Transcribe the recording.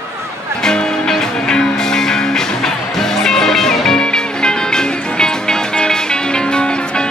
(no speech)